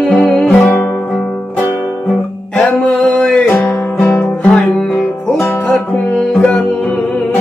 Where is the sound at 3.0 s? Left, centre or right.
Centre.